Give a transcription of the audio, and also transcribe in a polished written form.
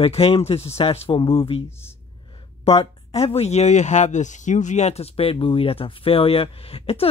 When it came to successful movies. But every year you have this hugely anticipated movie that's a failure. It's